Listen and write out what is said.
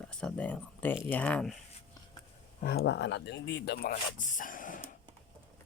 Taas natin yung konti. Yan. Hawakan natin dito, mga lods.